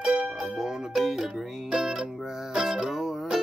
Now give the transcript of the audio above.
I was born to be a green grass grower.